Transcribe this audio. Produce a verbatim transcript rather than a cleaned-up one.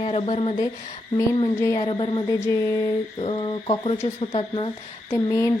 या रबरमध्ये मेन म्हणजे या रबरमध्ये जे कॉक्रोचेस होतात ना, ते मेन.